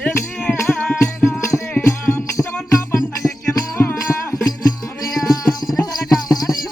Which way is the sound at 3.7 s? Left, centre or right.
Left.